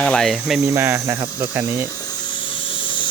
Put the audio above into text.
อะไรไม่มีมานะครับรถคันนี้